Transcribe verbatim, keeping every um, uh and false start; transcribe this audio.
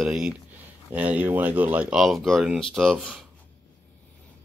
I eat. And even when I go to like Olive Garden and stuff,